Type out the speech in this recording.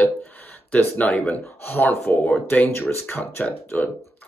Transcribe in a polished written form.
This not even harmful or dangerous content.